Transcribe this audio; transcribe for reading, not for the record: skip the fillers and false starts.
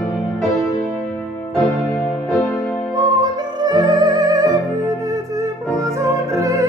Mon rêve n'était pas un.